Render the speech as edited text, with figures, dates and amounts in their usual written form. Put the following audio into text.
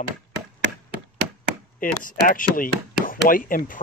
It's actually quite impressive.